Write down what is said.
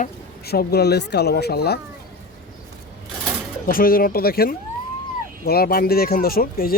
সবগুলো লেস কালো মাশাআল্লাহ। দর্শক, এই যে নটটা দেখেন, গলার বান্ডি দেখেন দর্শক, এই যে।